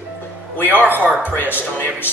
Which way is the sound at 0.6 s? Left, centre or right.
Left.